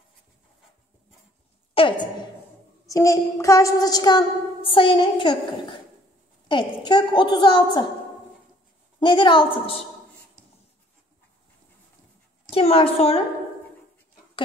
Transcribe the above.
Evet. Şimdi karşımıza çıkan sayı ne? Kök 40. Evet. Kök 36. Nedir? 6'dır. Kim var sonra?